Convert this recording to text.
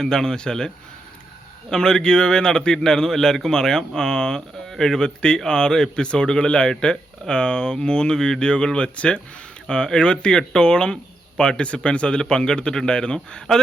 എന്താണെന്ന് വെച്ചാൽ, നമ്മളൊരു ഗിവ് അവേ നടത്തിയിട്ടുണ്ടായിരുന്നു, എല്ലാവർക്കും അറിയാം. 76 എപ്പിസോഡുകളിലായിട്ട് 3 വീഡിയോകൾ വച്ച് 78ഓളം പാർട്ടിസിപ്പൻസ് അതിൽ പങ്കെടുത്തിട്ടുണ്ടായിരുന്നു. അത്.